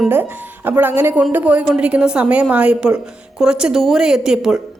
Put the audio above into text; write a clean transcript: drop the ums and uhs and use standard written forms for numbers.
അപ്പോൾ അങ്ങനെ കൊണ്ടുപോയിക്കൊണ്ടിരിക്കുന്ന സമയമായപ്പോൾ കുറച്ച് ദൂരെ എത്തിയപ്പോൾ